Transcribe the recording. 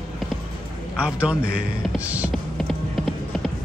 I've done this.